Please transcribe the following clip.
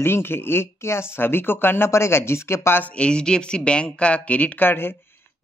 Link है, ये क्या सभी को करना पड़ेगा जिसके पास HDFC bank का क्रेडिट कार्ड है?